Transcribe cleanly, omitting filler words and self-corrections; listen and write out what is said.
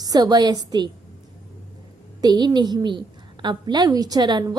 सवय असते. ते नेहमी आपल्या विचारांवर.